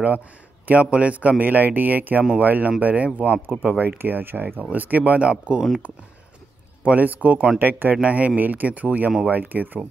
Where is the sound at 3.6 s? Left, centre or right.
Right.